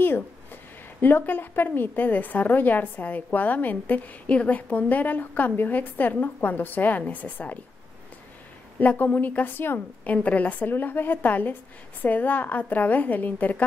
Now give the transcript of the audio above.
Lo que les permite desarrollarse adecuadamente y responder a los cambios externos cuando sea necesario. La comunicación entre las células vegetales se da a través del intercambio.